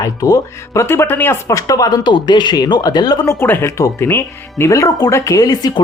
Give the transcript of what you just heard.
ಆಯ್ತು. ಪ್ರತಿಭಟನೆಯ ಸ್ಪಷ್ಟವಾದಂಥ ಉದ್ದೇಶ ಏನು, ಅದೆಲ್ಲವನ್ನೂ ಕೂಡ ಹೇಳ್ತಾ ಹೋಗ್ತೀನಿ. ನೀವೆಲ್ಲರೂ ಕೂಡ ಕೇಳಿಸಿಕೊಳ್ಳ.